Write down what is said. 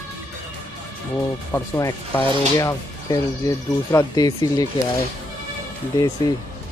वो परसों एक्सपायर हो गया। फिर ये दूसरा देसी लेके आए, देसी।